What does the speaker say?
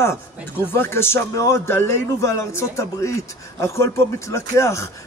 תגובה קשה מאוד עלינו ועל ארצות הברית. הכל פה מתלקח.